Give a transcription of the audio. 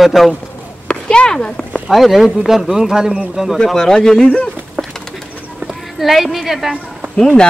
બતાવું. ક્યાં આગળ? અરે રહી તું તાર ધોન ખાલી મૂક તને ફરવા ગયેલી છે. લઈ જ નહીં જતા. હું ના.